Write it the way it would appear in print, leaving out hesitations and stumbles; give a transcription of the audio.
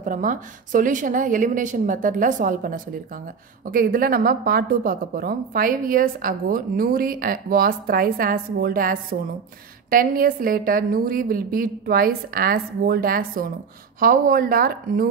அப்புறமா சொல்யூஷனை எலிமினேஷன் மெத்தடில் சால்வ் பண்ண சொல்லியிருக்காங்க. ஓகே, இதில் நம்ம பார்ட் 2 பார்க்க போகிறோம். 5 years ago Noori was thrice as old as Sonu. 10 years later Noori will be twice as old as Sonu. How old are